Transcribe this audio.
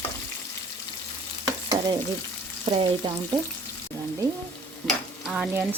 సరే, అది ఫ్రై అవుతూ ఉంటే చూడండి ఆనియన్స్.